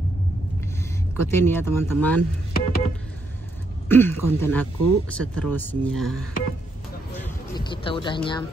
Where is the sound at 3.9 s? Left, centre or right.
Centre.